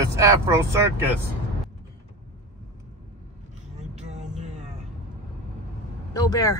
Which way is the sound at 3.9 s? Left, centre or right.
Right.